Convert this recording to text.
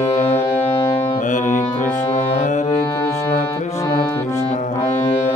Hare, Hare Krishna Hare Krishna Krishna Krishna Hare.